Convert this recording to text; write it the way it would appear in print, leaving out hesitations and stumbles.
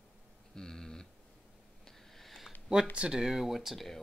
What to do, what to do.